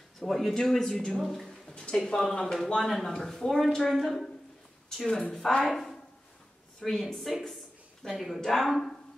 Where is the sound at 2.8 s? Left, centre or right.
Centre.